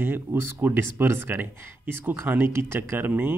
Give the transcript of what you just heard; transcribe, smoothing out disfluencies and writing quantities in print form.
है उसको डिस्पर्स करें। इसको खाने की चक्कर में।